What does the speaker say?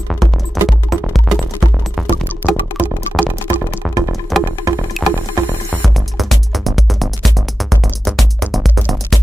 (no speech)